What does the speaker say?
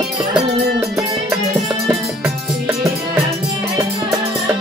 Ram.